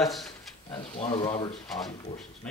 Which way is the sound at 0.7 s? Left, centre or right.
Centre.